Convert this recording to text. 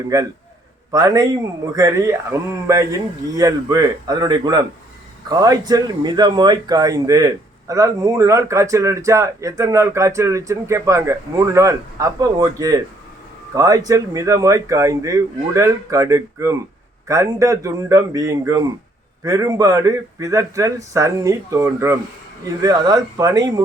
பனை முகரி அம்மையின் இயல்பு, அதனுடைய குணம். காய்ச்சல் மிதமாய் காய்ந்து, அதாவது 3 நாள் காய்ச்சல் அடித்தா எத்தனை நாள் காய்ச்சல் அடிச்சுன்னு கேட்பாங்க. 3 நாள். அப்போ ஓகே. காய்ச்சல் மிதமாய் காய்ந்து உடல் கடுக்கும், கண்ட துண்டம் வீங்கும், பெரும்பாடு பிதற்றல் சன்னி தோன்றும். இது அதாவது பனை.